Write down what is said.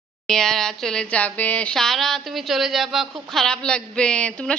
মেয়েরা চলে যাবে, সারা তুমি চলে যাবা, খুব খারাপ লাগবে। তোমরা।